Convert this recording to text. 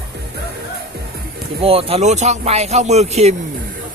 พี่โบทะลุช่องไปเข้ามือคิม